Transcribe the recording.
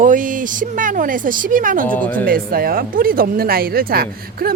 거의 10만 원에서 12만 원 주고 구매했어요. 뿌리도 없는 아이를. 자, 그럼.